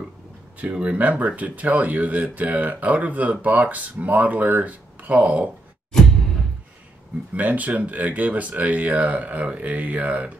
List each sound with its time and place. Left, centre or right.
0.6 s speech: right
5.9 s music: centre
7.3 s speech: right